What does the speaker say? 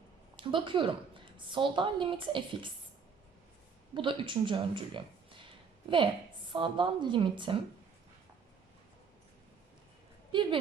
Bakıyorum. Soldan limit fx. Bu da üçüncü öncülüğüm. Ve sağdan limitim birbirine.